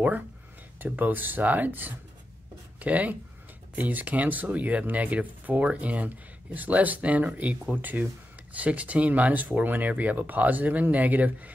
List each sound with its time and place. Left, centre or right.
0.7 s speech: right